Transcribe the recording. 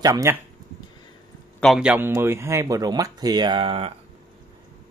Nha. Còn dòng 12 Pro Max thì.